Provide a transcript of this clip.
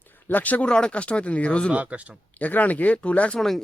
లక్ష కూడా రావడం కష్టమవుతుంది ఈ రోజుల్లో. బాగా కష్టం. ఎకరానికి 2 lakhs మనం.